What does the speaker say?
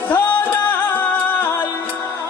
নাই।